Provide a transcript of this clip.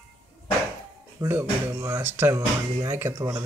ಬಿಡು ಬಿಡು ಅಷ್ಟೇ, ಮ್ಯಾಕ್ ಎತ್ತಬಾರ್ದು.